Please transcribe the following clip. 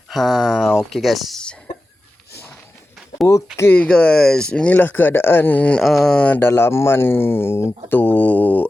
Ha, okey guys. Okey guys, inilah keadaan dalaman untuk.